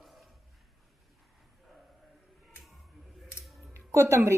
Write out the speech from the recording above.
ಕೊತ್ತಂಬರಿ.